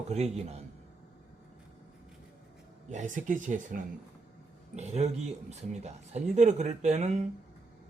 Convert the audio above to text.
그리기는 야외 스케치에서는 매력이 없습니다. 산지대로 그릴 때는.